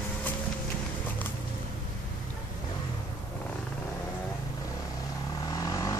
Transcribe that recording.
(no speech)